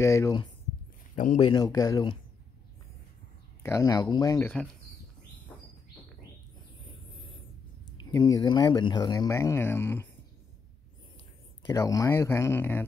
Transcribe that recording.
Luôn, đóng pin ok luôn, cỡ nào cũng bán được hết. Giống như cái máy bình thường em bán cái đầu máy khoảng.